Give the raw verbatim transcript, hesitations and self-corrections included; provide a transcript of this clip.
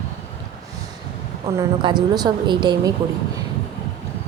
অন্যান্য কাজগুলো সব এই টাইমেই করি।